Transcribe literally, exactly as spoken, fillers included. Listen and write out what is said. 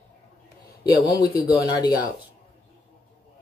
Yeah, one week ago and already out.